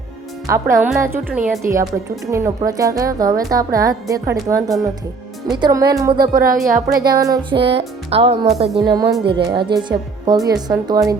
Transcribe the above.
આપણે હમણાં ચૂંટણી હતી, આપણે ચૂંટણીનો પ્રચાર કર્યો, તો હવે તો આપણે હાથ દેખાડી તો વાંધો નથી. મિત્રો, મેન મુદ્દા પર આવીએ. આપણે જવાનું છે આવળ માતાજીના મંદિરે. આજે છે ભવ્ય સંતવાણી.